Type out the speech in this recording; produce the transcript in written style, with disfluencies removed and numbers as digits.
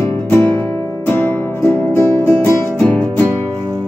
(no speech)